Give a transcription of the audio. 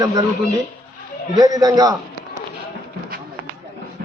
జరుగుతుంది. ఇదే విధంగా.